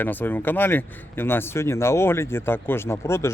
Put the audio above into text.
На своєму каналі. І в нас сьогодні на огляді також на продаж.